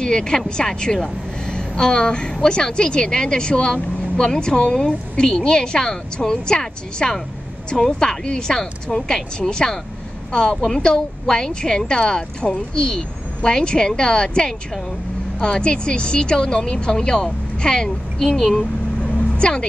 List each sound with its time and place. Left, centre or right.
0.0 s a woman's voice: centre
19.1 s vehicle: left